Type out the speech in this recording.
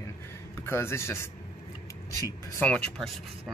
Because it's just cheap. So much price.